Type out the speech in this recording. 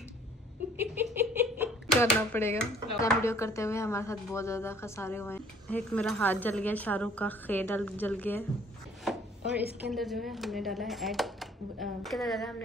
करना पड़ेगा। वीडियो करते हुए हमारे साथ बहुत ज़्यादा खसारे हुए हैं। एक मेरा हाथ जल गया, शाहरुख का खेडल जल गया। और इसके अंदर जो है हमने डाला है एग, इसके अंदर डाला हमने।